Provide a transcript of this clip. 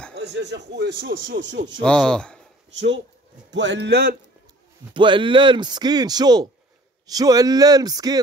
اجي اجي أخويا، شو شو شو شو شو بو علال، بو علال مسكين، شو علال مسكين.